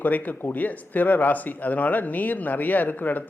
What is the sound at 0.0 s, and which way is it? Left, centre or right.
Speech, left.